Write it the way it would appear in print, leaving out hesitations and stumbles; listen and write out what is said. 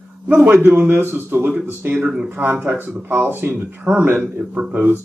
Another way of doing this is to look at the standard in the context of the policy and determine if proposed